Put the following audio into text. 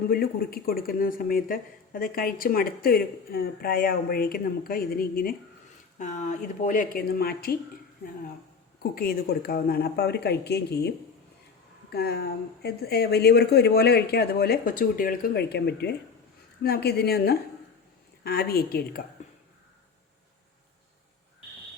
പുല്ല് കുറുക്കി കൊടുക്കുന്ന സമയത്ത് അത് കഴിച്ച് മടുത്ത ഒരു പ്രായമാകുമ്പോഴേക്കും നമുക്ക് ഇതിനിങ്ങനെ ഇതുപോലെയൊക്കെ ഒന്ന് മാറ്റി കുക്ക് ചെയ്ത് കൊടുക്കാവുന്നതാണ്. അപ്പോൾ അവർ കഴിക്കുകയും ചെയ്യും. വലിയവർക്കും ഒരുപോലെ കഴിക്കാം, അതുപോലെ കൊച്ചു കുട്ടികൾക്കും കഴിക്കാൻ പറ്റുമേ. അപ്പം നമുക്കിതിനെ ഒന്ന് ആവിയേറ്റിയെടുക്കാം.